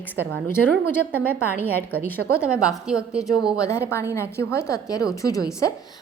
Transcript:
કરવાનું. જરૂર મુજબ તમે પાણી એડ કરી શકો. તમે બાફતી વખતે જો બહુ વધારે પાણી નાખ્યું હોય તો અત્યારે ઓછું જોઈશે.